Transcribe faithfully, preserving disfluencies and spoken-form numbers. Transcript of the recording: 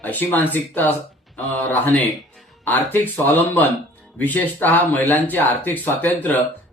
अशी मानसिकता अ, राहणे, आर्थिक स्वावलंबन, विशेषतः महिलांचे आर्थिक स्वातंत्र्य.